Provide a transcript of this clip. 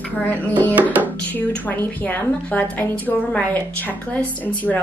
Currently 2:20 p.m., but I need to go over my checklist and see what